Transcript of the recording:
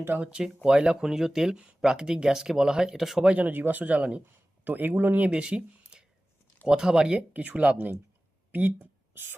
হচ্ছে কয়লা, খনিজ তেল, প্রাকৃতিক গ্যাসকে বলা হয়। এটা সবাই যেন জীবাশ্ম জ্বালানি। তো এগুলো নিয়ে বেশি কথা বাড়িয়ে কিছু লাভ নেই। পিট।